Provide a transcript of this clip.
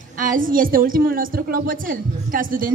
Azi este ultimul nostru clopoțel. Ca studenți.